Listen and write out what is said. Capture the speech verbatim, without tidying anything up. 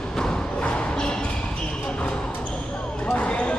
Come on, Danny.